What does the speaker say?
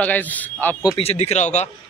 Guys आपको पीछे दिख रहा होगा।